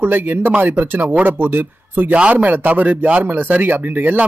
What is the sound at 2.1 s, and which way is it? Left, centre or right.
Speech, right.